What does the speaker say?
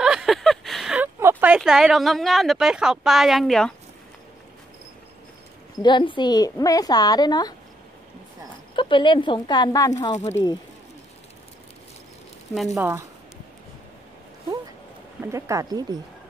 บ่ไปไสดอกงามๆ เดี๋ยวไปเข้าป่าอย่างเดียว เดือน 4 เมษาเด้เนาะ เมษา ก็ไปเล่นสงกรานต์บ้านเฮาพอดี แม่นบ่ บรรยากาศดีดี